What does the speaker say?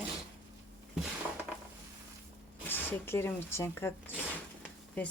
Çiçeklerim için kaktüs.